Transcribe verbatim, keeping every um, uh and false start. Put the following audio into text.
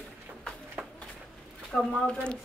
Kamwahupen.